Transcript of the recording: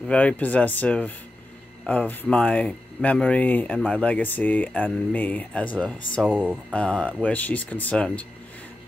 Very possessive of my memory and my legacy and me as a soul, where she's concerned.